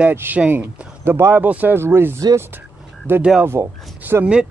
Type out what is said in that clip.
That shame. The Bible says resist the devil. Submit.